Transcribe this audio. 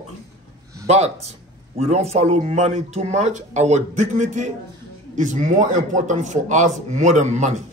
But we don't follow money too much. Our dignity is more important for us more than money.